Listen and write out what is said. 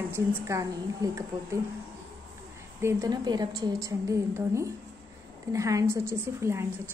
Jeans కానీ లేకపోతే దేంతోనే pair up చేయొచ్చండి. దీంతో దీని హ్యాండ్స్ వచ్చేసి ఫుల్ హ్యాండ్స్.